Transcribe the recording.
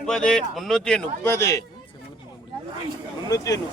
30, 330, 330.